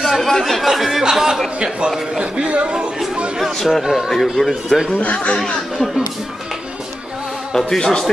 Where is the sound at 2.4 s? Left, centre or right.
Right.